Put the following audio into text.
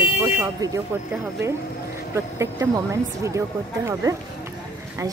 দেখবো, সব ভিডিও করতে হবে, প্রত্যেকটা মোমেন্টস ভিডিও করতে হবে। আর